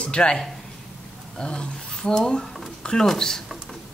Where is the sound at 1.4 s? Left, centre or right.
Left.